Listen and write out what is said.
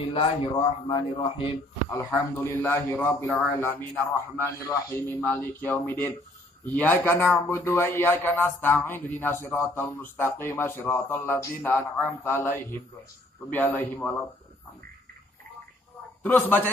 Bismillahirrahmanirrahim. Alhamdulillahi rabbil alamin arrahmanirrahim maliki yaumiddin. Iyyaka na'budu wa iyyaka nasta'in ihdinas siratal mustaqim siratal ladzina an'amta 'alaihim ghairil alaihim waladdallin. Terus baca.